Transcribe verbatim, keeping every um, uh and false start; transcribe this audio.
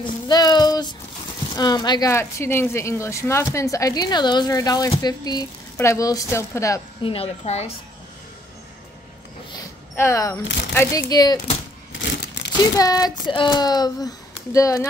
Those. Um, I got two things of English muffins. I do know those are a dollar fifty, but I will still put up, you know, the price. Um, I did get two bags of the